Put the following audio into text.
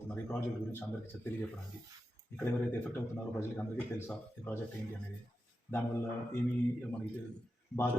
ఈ ప్రాజెక్ట్ గురించి అందరికీ తెలియజెప్పడానికి, ఇక్కడ ఎవరైతే ఎఫెక్ట్ అవుతున్నారో ప్రజలకి అందరికీ తెలుసా ఈ ప్రాజెక్ట్ ఏంటి అనేది, దానివల్ల ఏమి మనకి బాధ.